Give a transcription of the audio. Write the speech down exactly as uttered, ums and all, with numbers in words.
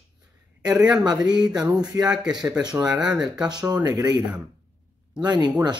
El Real Madrid anuncia que se personará en el caso Negreira. No hay ninguna.